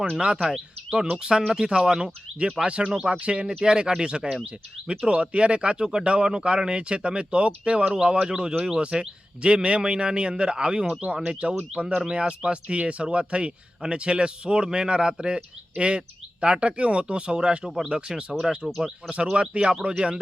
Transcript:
પણ ના થાય તો નુકસાન નથી થવાનું. જે પાછળનો પાક છે એને ત્યારે કાઢી શકાય એમ છે. મિત્રો, અત્યારે કાચું કઢાવવાનું કારણ એ છે, તમે તોકતેવાળું વાવાઝોડું જોયું હશે જે મે મહિનાની અંદર આવ્યું હતું અને 14-15 મે આસપાસથી એ શરૂઆત થઈ અને છેલ્લે 16 મેના રાત્રે એ ત્રાટક્યું હતું સૌરાષ્ટ્ર ઉપર, દક્ષિણ સૌરાષ્ટ્ર ઉપર. પણ શરૂઆતથી આપણો જે અંદર